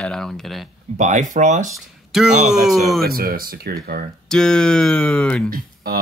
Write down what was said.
I don't get it. Bifrost? Dude! Oh, that's a security card. Dude!